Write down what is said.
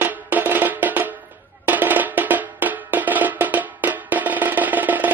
(no speech)